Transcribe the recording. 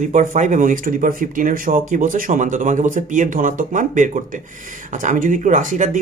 The power 5 এবং x to the পাওয়ার 15 এর সহগ কি বলছে সমান। তো তোমাকে বলছে পি এর ধনাত্মক মান বের করতে। আচ্ছা, আমি যদি একটু রাশিটার দিকে